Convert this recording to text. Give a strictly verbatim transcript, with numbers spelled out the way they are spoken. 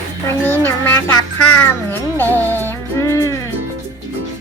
วันนี้หนูมากับพ่อเหมือนเดิมอืม